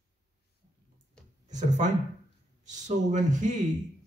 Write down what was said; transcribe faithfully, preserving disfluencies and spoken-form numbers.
They said, fine. So when he